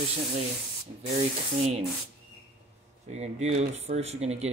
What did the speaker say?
Efficiently and very clean. So you're gonna do, first you're gonna get